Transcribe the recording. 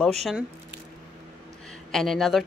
Lotion. And another